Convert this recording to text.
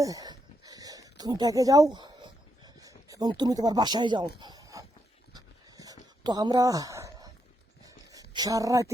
তুমি ব্যাগে যাও এবং তুমি তোমার বাসায় যাও। তো আমরা সারা রাত।